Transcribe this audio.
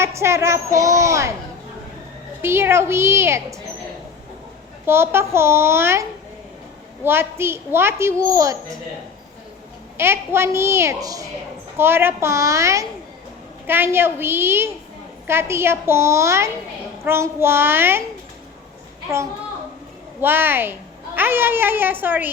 Pacharapon, Pirawit, Popakon, Watiwut, Ekwanich, Korapan, Kanyawi, Katiyapon, Krongkwan, Krong, Why? Ay, sorry.